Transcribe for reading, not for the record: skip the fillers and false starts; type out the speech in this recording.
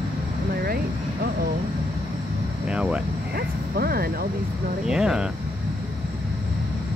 Am I right? Uh-oh. Now what? That's fun, all these nautical Yeah. things.